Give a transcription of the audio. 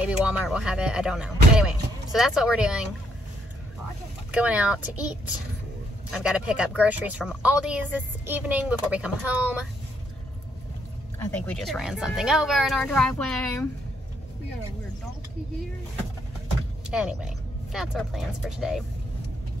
Maybe Walmart will have it. I don't know. Anyway, so that's what we're doing. Going out to eat. I've got to pick up groceries from Aldi's this evening before we come home. I think we just ran something over in our driveway. We got a weird donkey here. Anyway, that's our plans for today.